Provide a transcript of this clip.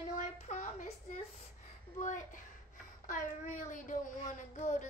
I know I promised this, but I really don't want to go to